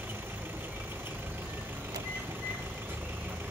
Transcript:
(no speech)